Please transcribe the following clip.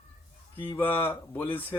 কি বা বলেছে।